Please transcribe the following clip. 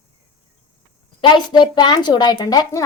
Guys, ദേ pan ചൂടായിട്ടുണ്ട്. ഇനി.